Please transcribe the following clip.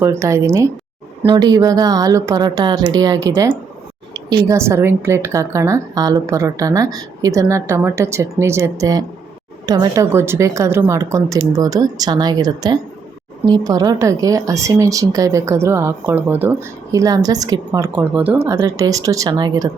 ಕೊಳ್ತಾ ಇದ್ದೀನಿ. ನೋಡಿ, ಇವಾಗ ಆಲೂ ಪರೋಟ ರೆಡಿಯಾಗಿದೆ. ಈಗ ಸರ್ವಿಂಗ್ ಪ್ಲೇಟ್ಗೆ ಹಾಕೋಣ ಆಲೂ ಪರೋಟಾನ. ಇದನ್ನು ಟೊಮೆಟೊ ಚಟ್ನಿ ಜೊತೆ, ಟೊಮೆಟೊ ಗೊಜ್ಜು ಬೇಕಾದರೂ ಮಾಡ್ಕೊಂಡು ತಿನ್ಬೋದು, ಚೆನ್ನಾಗಿರುತ್ತೆ. ನೀವು ಪರೋಟಾಗೆ ಹಸಿಮೆಣ್ಸಿನ್ಕಾಯಿ ಬೇಕಾದರೂ ಹಾಕ್ಕೊಳ್ಬೋದು, ಇಲ್ಲಾಂದರೆ ಸ್ಕಿಪ್ ಮಾಡ್ಕೊಳ್ಬೋದು. ಆದರೆ ಟೇಸ್ಟು ಚೆನ್ನಾಗಿರುತ್ತೆ.